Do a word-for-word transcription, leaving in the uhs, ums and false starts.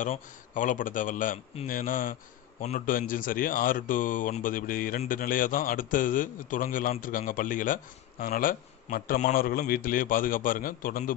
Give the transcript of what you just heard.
யாரும் கவலைப்பட தேவையில்ல. ஏன்னா ஒன்று டு அஞ்சும் சரி, ஆறு டு ஒன்பது இப்படி இரண்டு நிலையாக தான் அடுத்தது தொடங்கலான்ட்டு இருக்காங்க பள்ளிகளை. அதனால் மற்ற மாணவர்களும் வீட்டிலேயே பாதுகாப்பாக இருங்க. தொடர்ந்து.